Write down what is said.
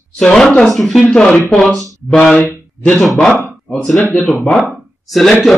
So I want us to filter our report by date of birth. I'll select date of birth. Select your